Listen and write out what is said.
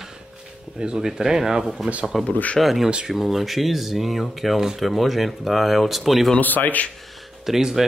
Resolvi treinar, vou começar com a bruxaria, um estimulantezinho, que é um termogênico da Hell, disponível no site. 3